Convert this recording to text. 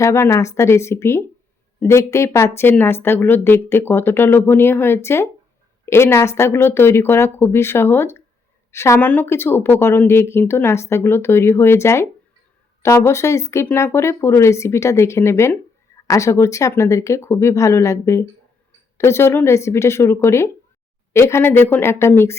বা নাস্তা রেসিপি। দেখতেই পাচ্ছেন নাস্তাগুলো দেখতে কতটা লোভনীয় হয়েছে। এই নাস্তাগুলো তৈরি করা খুবই সহজ, সামান্য কিছু উপকরণ দিয়ে কিন্তু নাস্তাগুলো তৈরি হয়ে যায়। তো অবশ্যই স্কিপ না করে পুরো রেসিপিটা দেখে নেবেন, আশা করছি আপনাদেরকে খুবই ভালো লাগবে। তো চলুন রেসিপিটা শুরু করি। এখানে দেখুন একটা মিক্সি।